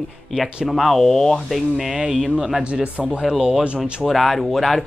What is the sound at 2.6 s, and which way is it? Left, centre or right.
Speech, right.